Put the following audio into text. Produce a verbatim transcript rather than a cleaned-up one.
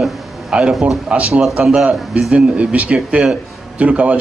Аэропорт ачылып атканда биздин Бишкекте Түрк аба.